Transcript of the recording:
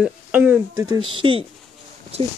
Under the sheet.